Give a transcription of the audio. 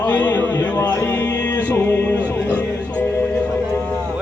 દેવાઈ છું.